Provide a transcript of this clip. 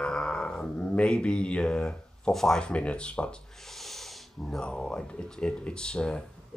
Maybe for 5 minutes, but no, it's.